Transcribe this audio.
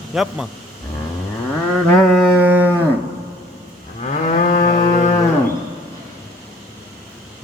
Yapma.